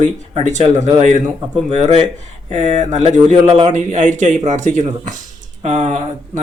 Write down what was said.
അടിച്ചാൽ നല്ലതായിരുന്നു. അപ്പം വേറെ നല്ല ജോലിയുള്ള ആളാണ് ആയിരിക്കാം ഈ പ്രാർത്ഥിക്കുന്നത്.